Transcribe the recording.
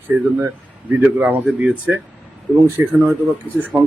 সেই জন্য ভিডিও করে আমাকে দিয়েছে এবং সেখানে হয়তো বা কিছু।